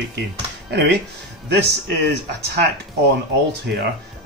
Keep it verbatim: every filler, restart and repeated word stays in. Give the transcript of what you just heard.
Game. Anyway, this is Attack on Altair.